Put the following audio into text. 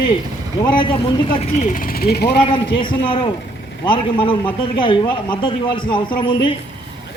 ఎవరైతే ముందుకొచ్చి ఈ పోరాటం చేస్తున్నారో వారికి మనం మద్దతు ఇవ్వాల్సిన అవసరం ఉంది.